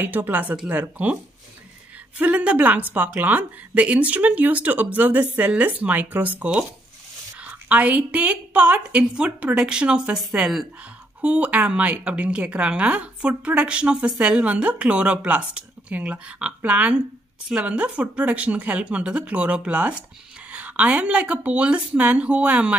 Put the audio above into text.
சைட்டோபிளாசத்தில் இருக்கும். Fill in the blanks பார்க்கலாம். The instrument used to observe the cell is microscope. I take part in food production of a cell. Who am I அப்படின்னு கேட்குறாங்க. Food production of a cell வந்து chloroplast. ஓகேங்களா? பிளான்ட்ஸில் வந்து food ப்ரொடக்ஷனுக்கு help பண்ணுறது chloroplast. I am like a policeman. Who am